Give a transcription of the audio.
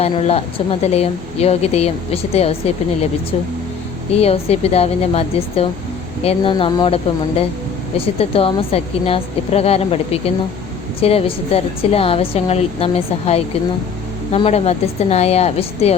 നുള്ള ചുമതലയും യോഗ്യതയും വിശുദ്ധ യൗസേപ്പിന് ലഭിച്ചു. ഈ യൗസേപ്പിതാവിന്റെ മധ്യസ്ഥവും എന്നും നമ്മോടൊപ്പമുണ്ട്. വിശുദ്ധ തോമസ് അക്വിനാസ് ഇപ്രകാരം പഠിപ്പിക്കുന്നു: ചില വിശുദ്ധർ ചില ആവശ്യങ്ങളിൽ നമ്മെ സഹായിക്കുന്നു. നമ്മുടെ മധ്യസ്ഥനായ വിശുദ്ധ.